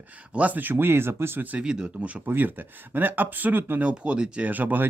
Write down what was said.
Власне, чому я і записую це відео, тому що, повірте, мене абсолютно не обходить жабага.